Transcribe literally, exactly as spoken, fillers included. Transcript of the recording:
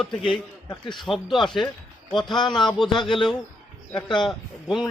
থেকেই একটি শব্দ আসে, কথা না বোঝা গেলেও একটা।